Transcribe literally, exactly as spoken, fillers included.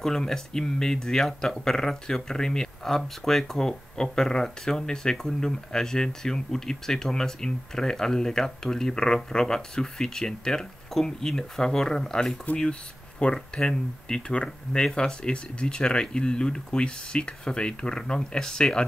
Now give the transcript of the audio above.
Miraculum est immediata operatio premi absque cooperatione secundum agentium, ut ipse Thomas in praeallegato libro probat sufficienter, cum in favorem alicuius portenditur, nefas est dicere illud, cui sic favetur, non esse.